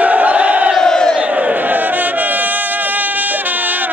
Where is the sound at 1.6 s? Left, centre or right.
Right.